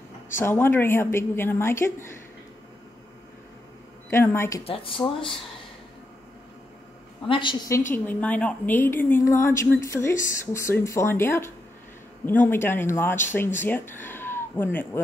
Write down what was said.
So I'm wondering how big we're going to make it. Going to make it that size. I'm actually thinking we may not need an enlargement for this. We'll soon find out. We normally don't enlarge things yet. When